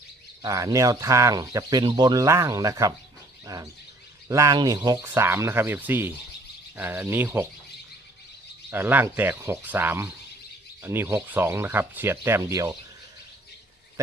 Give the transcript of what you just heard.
แนวทางจะเป็นบนล่างนะครับ ล่างนี่63นะครับ FC อันนี้6ล่างแตก63อันนี้62นะครับเฉียดแต้มเดียว